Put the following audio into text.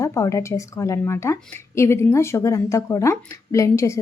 Powder చేసుకోవాలన్నమాట. ఈ విధంగా షుగర్ అంతా కూడా బ్లెండ్ చేసే.